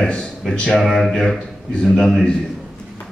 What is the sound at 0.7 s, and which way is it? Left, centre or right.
Speech, centre.